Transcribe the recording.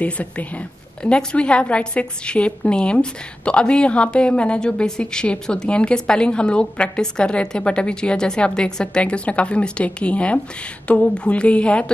दे सकते हैं। Next we have write 6 shape names. तो अभी यहाँ पे मैंने जो बेसिक शेप्स होती हैं इनके स्पेलिंग हम लोग प्रैक्टिस कर रहे थे, बट अभी जिया जैसे आप देख सकते हैं कि उसने काफ़ी मिस्टेक की हैं तो वो भूल गई है। तो।